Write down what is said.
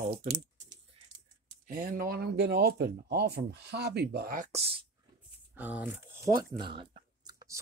Open. And what I'm going to open, all from Hobby Box on Whatnot.